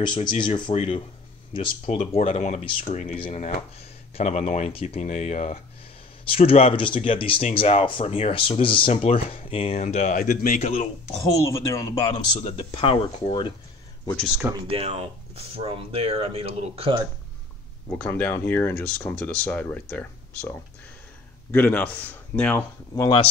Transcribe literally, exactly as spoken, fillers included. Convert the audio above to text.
So it's easier for you to just pull the board. I don't want to be screwing these in and out. Kind of annoying keeping a uh, screwdriver just to get these things out from here. So this is simpler, and uh, I did make a little hole over there on the bottom so that the power cord, which is coming down from there, I made a little cut, will come down here and just come to the side right there. So good enough. Now, one last